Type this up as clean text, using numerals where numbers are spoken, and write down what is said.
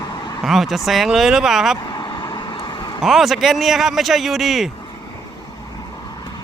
เอาจะแซงเลยหรือเปล่าครับ อ๋อสแกนเนียครับไม่ใช่UD.